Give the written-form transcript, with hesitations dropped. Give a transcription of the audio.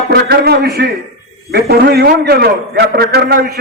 प्रकरणाविषयी मी पूर्वी येऊन गेलो. या प्रकरणाविषयी.